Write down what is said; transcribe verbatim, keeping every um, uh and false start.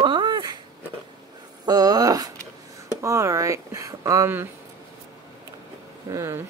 What? Ugh. Alright. Um. Hmm.